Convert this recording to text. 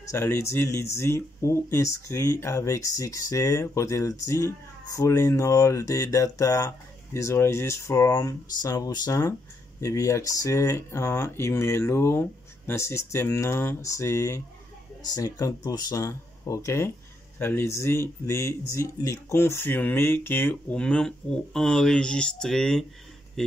Sa vle di, li di ou enskri avèk siksè, kote l di full enroll the data is registered form 100%, epi aksè an email ou nan sistèm nan se 50%, ok. Sa vle di, li di, li konfime ke ou menm ou anrejistre.